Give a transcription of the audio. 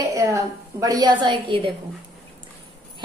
बढ़िया सा एक ये देखो।